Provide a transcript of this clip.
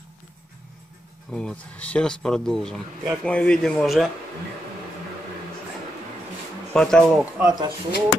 Вот, сейчас продолжим. Как мы видим, уже потолок отошел.